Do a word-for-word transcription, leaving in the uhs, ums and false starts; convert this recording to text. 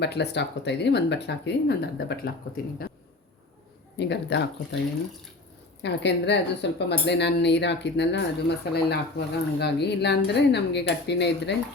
ಬಟ್ಲಷ್ಟು ಹಾಕ್ಕೋತಾ ಇದ್ದೀನಿ. ಒಂದು ಬಟ್ಲು ಹಾಕಿದ್ದೀನಿ, ಒಂದು ಅರ್ಧ ಬಟ್ಲು ಹಾಕ್ಕೋತೀನಿ ಈಗ. ಈಗ ಅರ್ಧ ಹಾಕ್ಕೋತಾ ಇದ್ದೀನಿ. ಯಾಕೆಂದರೆ ಅದು ಸ್ವಲ್ಪ ಮೊದಲೇ ನಾನು ನೀರು ಹಾಕಿದ್ನಲ್ಲ, ಅದು ಮಸಾಲೆ ಎಲ್ಲ ಹಾಕುವಾಗ ಹಂಗಾಗಿ. ಇಲ್ಲಾಂದರೆ ನಮಗೆ ಗಟ್ಟಿನೇ ಇದ್ದರೆ.